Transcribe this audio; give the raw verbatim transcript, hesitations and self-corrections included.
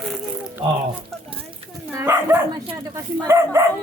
Oo. Masyado kasi.